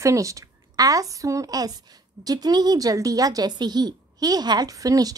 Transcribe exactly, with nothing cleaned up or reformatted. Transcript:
Finished, as soon as, जितनी ही जल्दी या जैसे ही, he had finished.